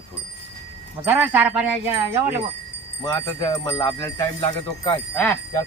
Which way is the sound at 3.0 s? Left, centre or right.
Centre.